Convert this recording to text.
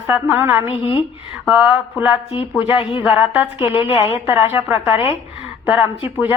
असतात, म्हणून आम्ही ही फुलाची पूजा ही घरातच केलेली आहे. तर अशा प्रकारे तर आमची पूजा.